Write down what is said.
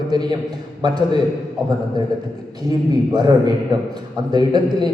தெரியும். மற்றது அவன் அந்த இடத்துக்கு திரும்பி வர வேண்டும். அந்த இடத்திலே.